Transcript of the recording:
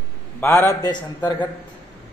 भारत देश अंतर्गत।